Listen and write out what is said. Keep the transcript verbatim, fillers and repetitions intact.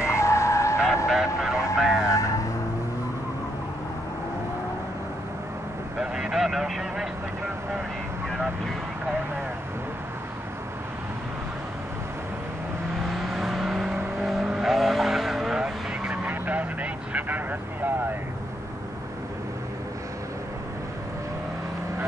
Not bad for an old man. Those of you who don't know, she recently turned forty. Get an opportunity to call him old. Out on course is taking a two thousand eight Subaru S T I.